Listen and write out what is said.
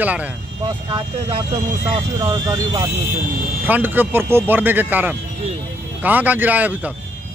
चला रहे हैं? बस आते जाते मुसाफिर और गरीब आदमी के लिए। ठंड के प्रकोप बढ़ने के कारण जी। कहाँ कहाँ गिरा है अभी तक?